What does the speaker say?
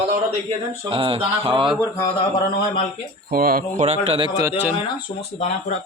খাওয়া দাওয়াটা দেখিয়ে দেন, সমস্ত দানা খোরাকের উপর খাওয়া দাওয়া করানো হয় মালকে। খোরাকটা দেখতে পাচ্ছেন। খাবার দেওয়া হয় না, সমস্ত দানা খোরাক।